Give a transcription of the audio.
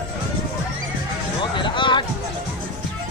हो गेला. आठ.